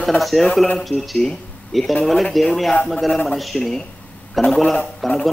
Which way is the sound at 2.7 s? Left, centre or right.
Centre.